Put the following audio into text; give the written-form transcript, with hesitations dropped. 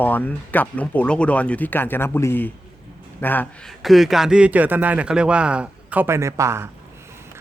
กับหลวงปู่โลกอุดรอยู่ที่กาญจนบุรี นะฮะคือการที่เจอท่านได้เนี่ยเขาเรียกว่าเข้าไปในป่า